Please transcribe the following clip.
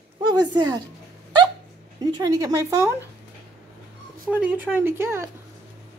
What was that? Oh, are you trying to get my phone? What are you trying to get?